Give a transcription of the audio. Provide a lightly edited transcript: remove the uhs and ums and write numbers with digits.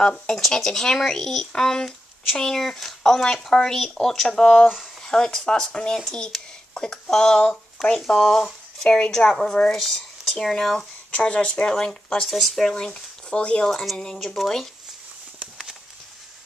Enchanted Hammer Trainer, All Night Party, Ultra Ball, Helix Fossil Manti, Quick Ball, Great Ball, Fairy Drop Reverse, Tierno, Charizard Spirit Link, Blastoise Spirit Link, Full Heal, and a Ninja Boy.